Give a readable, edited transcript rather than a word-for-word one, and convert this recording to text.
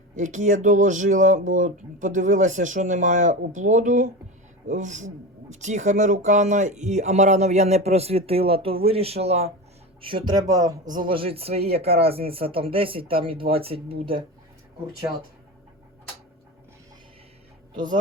Які я доложила, бо подивилася, що немає уплоду в тих американа, і амаранов я не просвітила, то вирішила, що треба заложити свої, яка різниця, там 10, там і 20 буде курчат. То